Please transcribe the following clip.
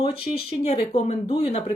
Очищення рекомендую, наприклад,